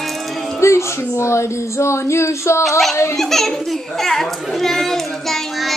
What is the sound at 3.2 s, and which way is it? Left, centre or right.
Speech, centre.